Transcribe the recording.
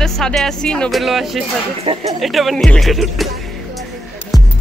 ছাদে আছি, নোবেল ওয়াসের সাথে। এটা আবার নীল।